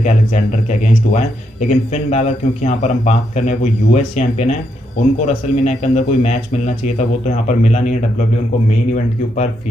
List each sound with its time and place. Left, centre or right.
0.0 s speech: left